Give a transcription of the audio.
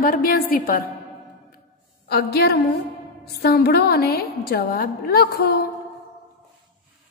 Number 82 પર. 11મું, સાંભળો અને જવાબ લખો.